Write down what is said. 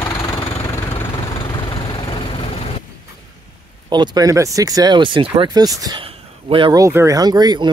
Well, it's been about 6 hours since breakfast. We are all very hungry. I'm